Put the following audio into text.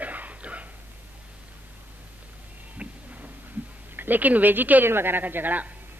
लेकिन वेजिटेरियन वगैरह का झगड़ा।